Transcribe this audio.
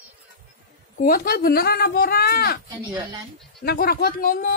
Kuat kuat beneran apa ora? Iya. Nah, kurang kuat ngomong.